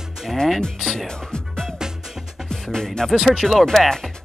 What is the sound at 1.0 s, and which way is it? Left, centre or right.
Music, centre.